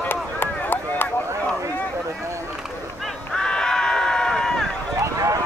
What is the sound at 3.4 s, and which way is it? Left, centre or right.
Run, centre.